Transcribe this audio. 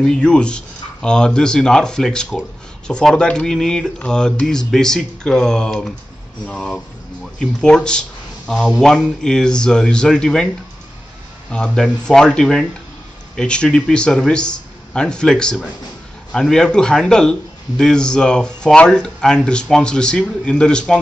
We use this in our Flex code. So for that we need these basic imports. One is result event, then fault event, HTTP service, and flex event. And we have to handle this fault and response received. In the response